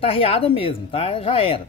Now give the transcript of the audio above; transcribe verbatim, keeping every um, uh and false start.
Tá riada mesmo, tá? Já era.